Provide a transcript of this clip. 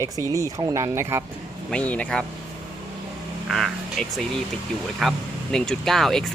X Series เท่านั้นนะครับไม่นะครับX Series ติดอยู่นะครับ 1.9 X.